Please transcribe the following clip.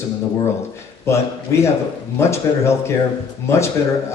In the world. But we have much better health care, much better.